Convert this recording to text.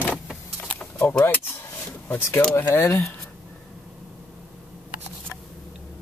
Alright, let's go ahead.